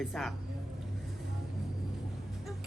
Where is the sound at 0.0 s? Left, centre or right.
Centre.